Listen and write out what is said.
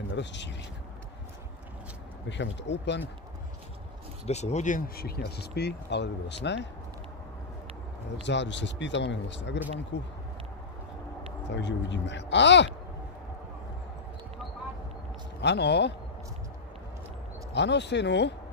Nerozčílí. Necháme to open. 10 hodin, všichni asi spí, ale to zase ne. Vzadu se spí, tam máme vlastně agrobanku. Takže uvidíme. A! Ano. Ano, synu.